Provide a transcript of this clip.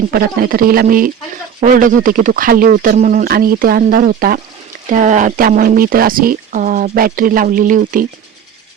पडत नाही. तर हिला मी ओरडत होते की तू खाली उतर म्हणून आणि इथे अंधार होता, त्यामुळे मी इथे अशी बॅटरी लावलेली होती.